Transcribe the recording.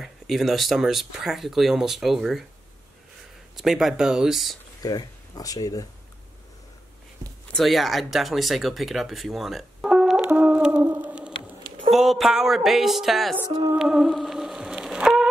Even though summer's practically almost over. It's made by Bose. Here, I'll show you the... So yeah, I'd definitely say go pick it up if you want it. Full power bass test!